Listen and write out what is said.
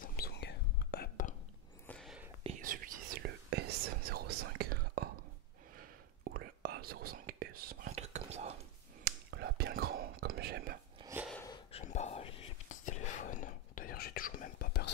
Samsung, hop. Et celui-ci c'est le S05A ou le A05S, un truc comme ça. Là, bien grand, comme j'aime. J'aime pas les petits téléphones. D'ailleurs, j'ai toujours même pas.